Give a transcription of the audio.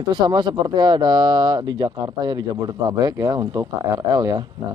Itu sama seperti ada di Jakarta ya, di Jabodetabek ya, untuk KRL ya. Nah,